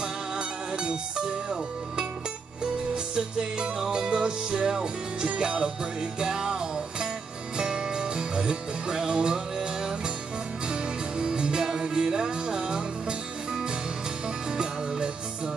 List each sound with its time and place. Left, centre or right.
0.0 s music: right
3.2 s music: right
14.5 s music: right